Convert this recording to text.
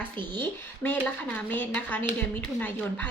ศีเมษลัคนาเมษนะคะ ในเดือนมิถุนายนไพ่